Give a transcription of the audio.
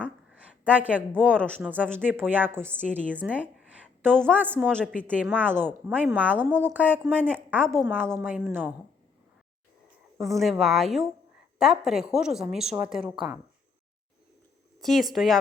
Так як борошно завжди по якості різне, то у вас може піти мало май мало молока, як в мене, або мало май много. Вливаю та переходжу замішувати руками. Тісто я